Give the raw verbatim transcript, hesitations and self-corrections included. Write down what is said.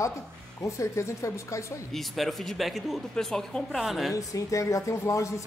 Com certeza a gente vai buscar isso aí. E espero o feedback do, do pessoal que comprar, né? Sim, sim, tem, já tem uns lounges em